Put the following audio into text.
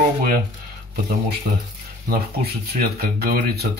Пробуя, потому что на вкус и цвет, как говорится,